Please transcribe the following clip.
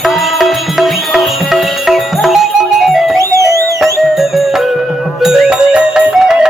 (no speech)